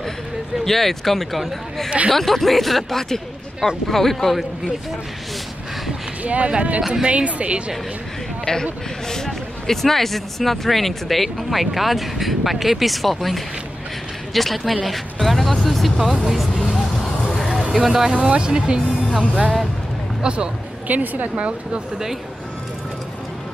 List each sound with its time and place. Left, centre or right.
0.7 s speech: centre
6.2 s speech: right
8.5 s a man's voice: left
9.1 s speech: centre
16.7 s vehicle: centre
17.7 s speech: centre
18.1 s speech: right
20.9 s a woman's voice: right
21.4 s speech: right